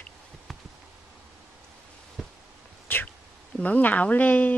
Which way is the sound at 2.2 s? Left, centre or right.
Centre.